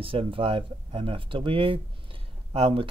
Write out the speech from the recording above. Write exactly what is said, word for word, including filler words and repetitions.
seven five M F W, and we